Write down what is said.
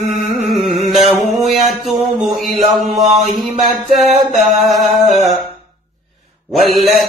يتوب إلى الله متابا.